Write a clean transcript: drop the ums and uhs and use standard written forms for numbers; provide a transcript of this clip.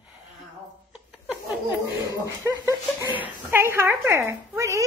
Hey, Harper, what